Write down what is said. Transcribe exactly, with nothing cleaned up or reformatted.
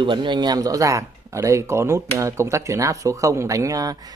Tư vấn cho anh em rõ ràng. Ở đây có nút công tắc chuyển áp số không đánh.